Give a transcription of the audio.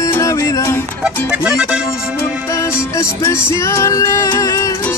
La vida y tus montas especiales.